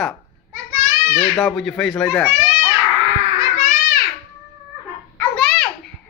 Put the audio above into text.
Do it dab with your face like that. Again.